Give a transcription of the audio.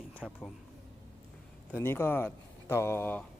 ครับผม ตัวนี้ก็ต่อ